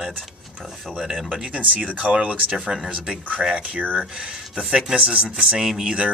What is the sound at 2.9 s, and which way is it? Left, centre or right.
Speech, right.